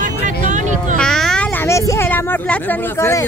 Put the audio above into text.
Ah, la vez es el amor platónico de él.